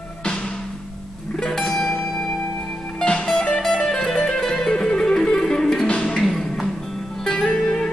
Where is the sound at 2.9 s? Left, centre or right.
Centre.